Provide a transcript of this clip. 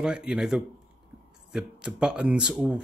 On it. You know, the buttons all